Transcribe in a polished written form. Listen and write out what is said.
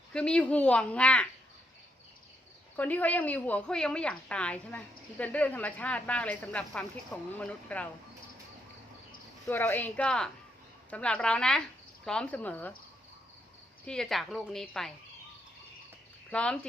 คือมีห่วงอะ คนที่เขายังมีห่วงเขายังไม่อยากตายใช่ไหมมันเป็นเรื่องธรรมชาติมากเลยสำหรับความคิดของมนุษย์เรา ตัวเราเองก็ สำหรับเรานะ พร้อมเสมอ ที่จะจากโลกนี้ไป พร้อม